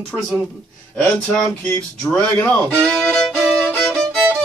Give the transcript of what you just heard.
Prison, and time keeps dragging on.